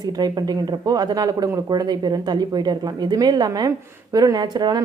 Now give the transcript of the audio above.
Try பண்ணுறீங்கன்றப்போ அதனால் கூட உங்களுக்கு குழந்தை பேர் வந்து தள்ளி போயிட்டே இருக்கலாம். எதுவுமே இல்லாமல் வெறும் நேச்சுரலான.